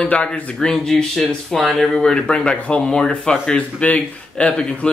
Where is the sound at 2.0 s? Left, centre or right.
Centre.